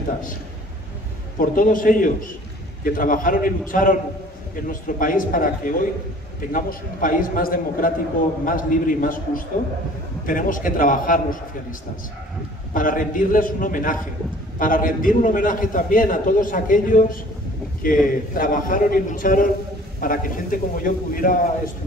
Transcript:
Por todos ellos que trabajaron y lucharon en nuestro país para que hoy tengamos un país más democrático, más libre y más justo, tenemos que trabajar los socialistas para rendirles un homenaje, para rendir un homenaje también a todos aquellos que trabajaron y lucharon para que gente como yo pudiera estudiar.